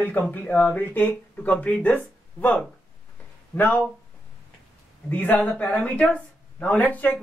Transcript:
will take to complete this work. Now these are the parameters. Now let's check.